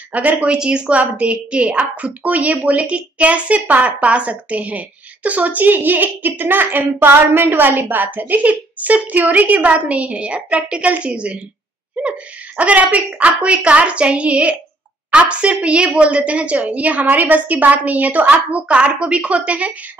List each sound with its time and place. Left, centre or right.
0.1 s a woman's voice: right